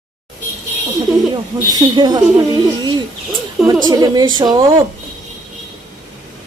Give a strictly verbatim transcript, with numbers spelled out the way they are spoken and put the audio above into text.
আরে, আরে, আমার ছেলে মেয়ে সব।